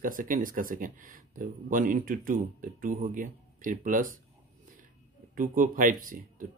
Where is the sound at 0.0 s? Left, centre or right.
Right.